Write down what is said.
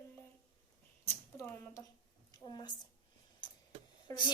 Bu da olmadı. Olmaz.